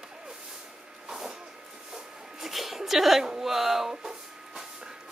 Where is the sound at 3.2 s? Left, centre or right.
Centre.